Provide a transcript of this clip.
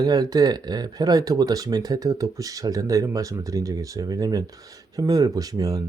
할 때 페라이트보다 시멘타이트가 더 부식 잘 된다 이런 말씀을 드린 적이 있어요. 왜냐하면 현미경을 보시면